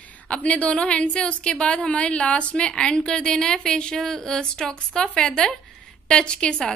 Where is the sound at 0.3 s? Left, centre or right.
Left.